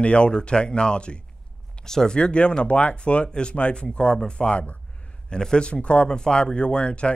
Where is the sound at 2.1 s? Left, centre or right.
Left.